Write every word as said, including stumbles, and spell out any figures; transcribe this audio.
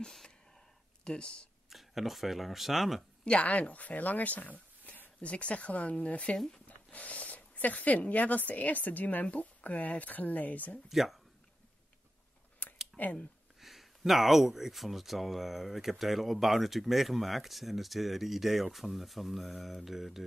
Dus. En nog veel langer samen. Ja, en nog veel langer samen. Dus ik zeg gewoon uh, Finn. Ik zeg: Finn, jij was de eerste die mijn boek uh, heeft gelezen. Ja. En? Nou, ik vond het al. Uh, ik heb de hele opbouw natuurlijk meegemaakt. En het hele idee ook van, van uh, de, de.